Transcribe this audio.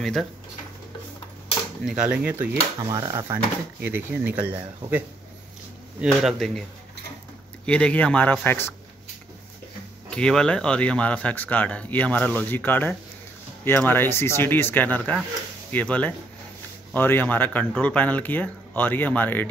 इधर निकालेंगे तो ये हमारा आसानी से ये देखिए निकल जाएगा। ओके, ये रख देंगे। ये देखिए हमारा फैक्स केबल है और ये हमारा फैक्स कार्ड है, ये हमारा लॉजिक कार्ड है, ये हमारा CCD scanner का केबल है और ये हमारा कंट्रोल पैनल की है और ये हमारा।